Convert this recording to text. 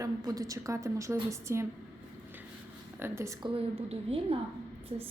Треба буде чекати можливості десь, коли я буду вільна. Це.